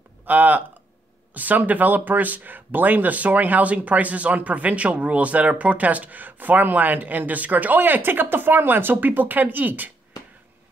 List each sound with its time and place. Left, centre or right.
0.2 s speech: right